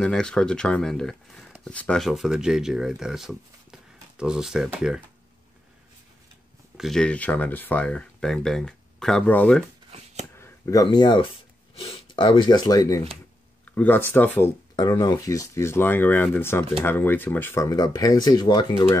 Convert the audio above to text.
The next card's a Charmander. It's special for the JJ right there, so those will stay up here. Because JJ Charmander's fire. Bang, bang. Crabrawler. We got Meowth. I always guess lightning. We got Stufful. I don't know. He's lying around in something, having way too much fun. We got Pansage walking around.